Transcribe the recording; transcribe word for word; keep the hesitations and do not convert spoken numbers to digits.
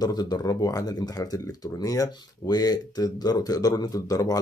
تتدربوا على الامتحانات الإلكترونية، وتقدروا تقدروا ان انتوا تتدربوا على.